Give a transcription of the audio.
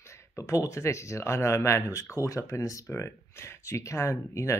But Paul said this, he said, I know a man who was caught up in the Spirit. So you can, you know,